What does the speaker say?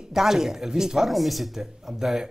Da li je? Čekajte, jel vi stvarno mislite da je